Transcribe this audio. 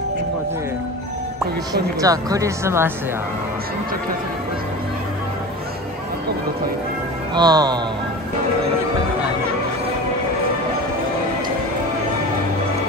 거지. 진짜 크리스마스야. 진짜 계속 크리스마스. 아까보다 더 이뻐. 어.